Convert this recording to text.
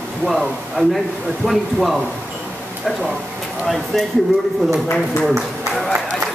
2012. That's all. All right, thank you, Rudy, for those nice words. All right.